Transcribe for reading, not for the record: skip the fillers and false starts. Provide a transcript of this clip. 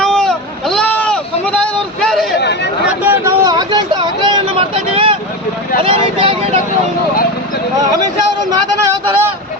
ನಾವು ಎಲ್ಲ ಸಮುದಾಯದವರು ಸೇರಿ ಇವತ್ತು ನಾವು ಆಗ್ರಹವನ್ನು ಮಾಡ್ತಾ ಇದ್ದೀವಿ. ಅದೇ ರೀತಿಯಾಗಿ ಡಾಕ್ಟರ್ ಅಮಿತ್ ಶಾ ಅವರು ಒಂದು ಮಾತನ್ನ ಹೇಳ್ತಾರೆ.